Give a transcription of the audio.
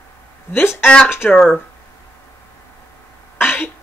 This actor,